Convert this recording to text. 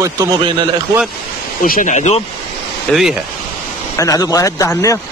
Ṭumubil-a الإخوان, uca neɛdum diha. Ad neɛdum ɣer hadda-nni,